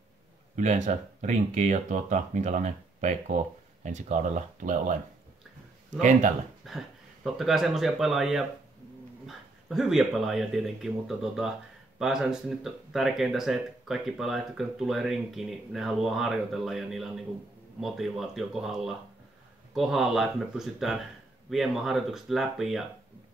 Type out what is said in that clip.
Yleensä rinkkiin ja minkälainen PK ensi kaudella tulee olemaan kentällä? Totta kai semmoisia pelaajia, no hyviä pelaajia tietenkin, mutta pääsääntöisesti nyt tärkeintä se, että kaikki pelaajat, jotka nyt tulee rinkiin, niin ne haluaa harjoitella ja niillä on niin motivaatio kohdalla, että me pystytään viemään harjoitukset läpi ja